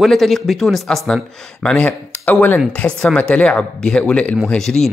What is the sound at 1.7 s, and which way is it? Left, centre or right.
Speech, left.